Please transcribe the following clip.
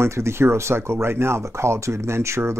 Through the hero cycle right now, the call to adventure, the